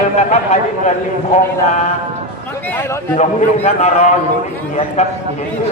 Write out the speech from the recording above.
นะครับใครที่เกิดปีชงนะ หลวงพี่ท่านมารออยู่ที่เขียนครับเขียนชื่อ